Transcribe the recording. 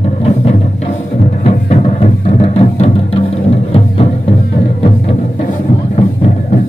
(no speech)